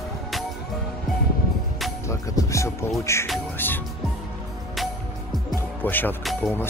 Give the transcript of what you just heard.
Так это все получилось. Тут площадка полностью.